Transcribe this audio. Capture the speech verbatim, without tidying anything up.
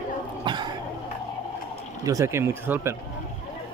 Yo sé que hay mucho sol, pero